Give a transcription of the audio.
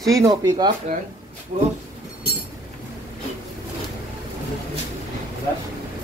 Sino pick up? Yan. Puro.